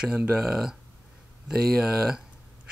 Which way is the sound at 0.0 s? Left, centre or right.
Centre.